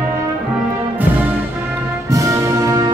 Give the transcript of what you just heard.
(no speech)